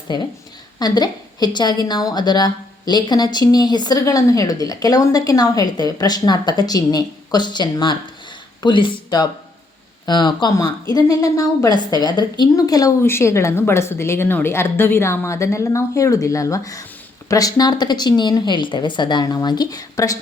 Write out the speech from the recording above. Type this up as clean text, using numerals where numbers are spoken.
ಬಳಸ್ತೇವೆ. ಅಂದರೆ ಹೆಚ್ಚಾಗಿ ನಾವು ಅದರ ಲೇಖನ ಚಿಹ್ನೆಯ ಹೆಸರುಗಳನ್ನು ಹೇಳುವುದಿಲ್ಲ. ಕೆಲವೊಂದಕ್ಕೆ ನಾವು ಹೇಳ್ತೇವೆ, ಪ್ರಶ್ನಾರ್ಥಕ ಚಿಹ್ನೆ, question mark, full stop, comma, ಇದನ್ನೆಲ್ಲ ನಾವು ಬಳಸ್ತೇವೆ. ಅದರ ಇನ್ನು ಕೆಲವು ವಿಷಯಗಳನ್ನು ಬಳಸುವುದಿಲ್ಲ. ಈಗ ನೋಡಿ, ಅರ್ಧವಿರಾಮ ಅದನ್ನೆಲ್ಲ ನಾವು ಹೇಳುವುದಿಲ್ಲ ಅಲ್ವಾ? ಪ್ರಶ್ನಾರ್ಥಕ ಚಿಹ್ನೆಯನ್ನು ಹೇಳ್ತೇವೆ ಸಾಧಾರಣವಾಗಿ. ಪ್ರಶ್ನೆ.